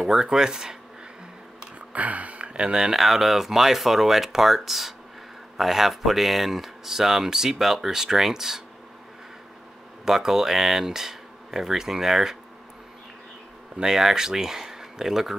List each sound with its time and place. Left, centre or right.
0.0 s speech: centre
1.8 s speech: right; by 3.0 s centre
3.0 s speech: centre
10.0 s speech: centre
13.7 s speech: centre